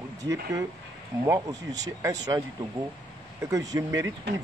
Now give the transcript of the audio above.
Dire que moi aussi je suis un citoyen du Togo et que je mérite une